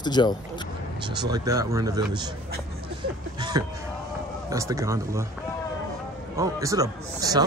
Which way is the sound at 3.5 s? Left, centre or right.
Centre.